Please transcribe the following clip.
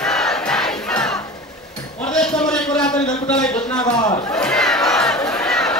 प्रदेश नम्बर 1 को राजधानी धनकुटालाई घोषणा गर।